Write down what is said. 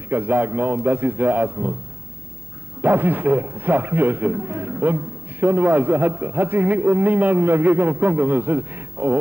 Sagt, no, und das ist der Asmus. Das ist er, sagt er. Und schon war es, hat sich nicht um niemanden mehr gekümmert.